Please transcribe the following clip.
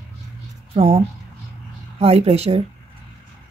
from high pressure.